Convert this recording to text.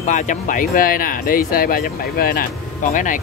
3.7V nè, DC 3.7V nè. Còn cái này.